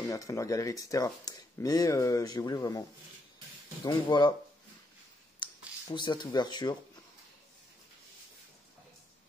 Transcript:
Il y a Trainer Gallery, etc. Mais je les voulais vraiment. Donc voilà pour cette ouverture.